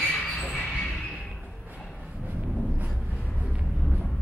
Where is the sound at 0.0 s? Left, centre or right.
Left.